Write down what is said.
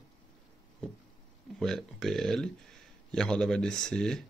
O PL, e a roda vai descer.